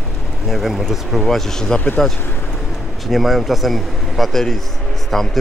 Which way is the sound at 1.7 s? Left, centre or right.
Left.